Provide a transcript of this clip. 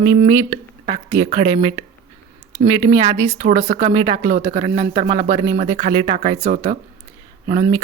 मी मीठ टाकते, खडे मीठ. मीठ मी आधीच थोडंसं कमी टाकलं होतं, कारण नंतर मला बरणीमध्ये खाली टाकायचं होतं, म्हणून मी.